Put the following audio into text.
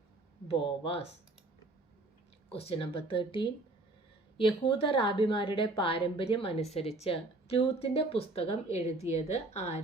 Boaz. Question number 13. യഹൂദ റാബിമാരുടെ പാരമ്പര്യം അനുസരിച്ച് രൂത്തിന്റെ പുസ്തകം എഴുതിയത് ആര്?